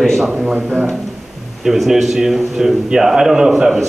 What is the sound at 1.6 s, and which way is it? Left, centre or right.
A man's voice, centre.